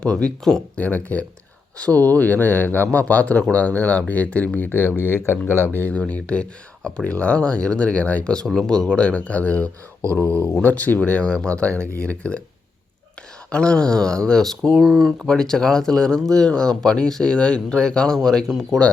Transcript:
அப்போ விக்கும் எனக்கு. ஸோ என்னை எங்கள் அம்மா பார்த்துறக்கூடாதுன்னு நான் அப்படியே திரும்பிக்கிட்டு அப்படியே கண்களை அப்படியே இது பண்ணிக்கிட்டு அப்படிலாம் நான் இருந்திருக்கேன். நான் இப்போ சொல்லும்போது கூட எனக்கு அது ஒரு உணர்ச்சி விடயமாக தான் எனக்கு இருக்குது. ஆனால் அந்த ஸ்கூல் படித்த காலத்திலேருந்து நான் பணி செய்த இன்றைய காலம் வரைக்கும் கூட.